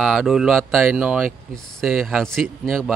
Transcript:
Đôi loa tay Noise hàng xịn nhé.